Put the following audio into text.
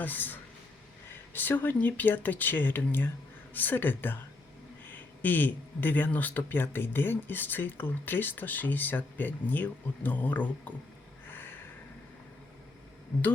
Сьогодні 5 червня, середа, і 95-й день із циклу 365 днів одного року.